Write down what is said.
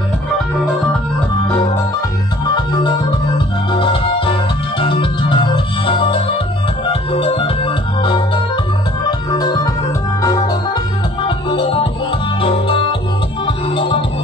(no speech)